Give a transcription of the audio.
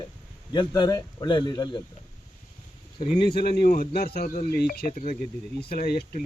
ಗೆಲ್ತಾರೆ, ಒಳ್ಳೆಯ ಲೀಡಲ್ಲಿ ಗೆಲ್ತಾರೆ. ಸರ್, ಹಿಂದಿನ ಸಲ ನೀವು 16,000ದಲ್ಲಿ ಈ ಕ್ಷೇತ್ರದಾಗ ಗೆದ್ದಿದ್ದೀರಿ. ಈ ಸಲ ಎಷ್ಟು?